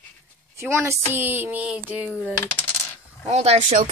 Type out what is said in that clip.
If you want to see me do like all that.